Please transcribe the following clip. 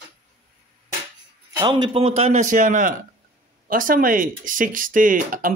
Akong gipangutana siya na asa may 60.